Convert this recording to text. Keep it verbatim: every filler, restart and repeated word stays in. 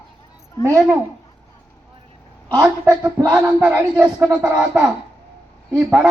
మేము architect plan అంతా ready చేసుకున్న తర్వాత ఈ బడా.